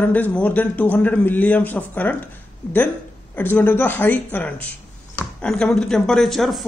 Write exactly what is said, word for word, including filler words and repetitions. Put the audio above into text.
Current is more than two hundred milliamps of current, then it is going to be the high currents. And coming to the temperature,